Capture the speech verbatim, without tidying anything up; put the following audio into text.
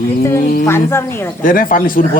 ตื่นฝันซ้ำนี่ล่ะจ้ะ เดี๋ยวในฝันนี่ศูนย์ผัว